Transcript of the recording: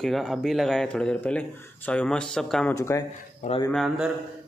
अभी लगाया थोड़ी देर पहले। सो अभी मस्त सब काम हो चुका है और अभी मैं अंदर।